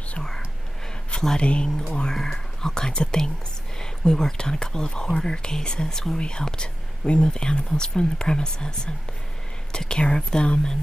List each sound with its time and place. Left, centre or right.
1.1 s speech: centre